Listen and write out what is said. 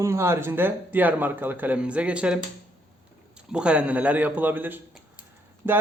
Bunun haricinde diğer markalı kalemimize geçelim. Bu kalemle neler yapılabilir?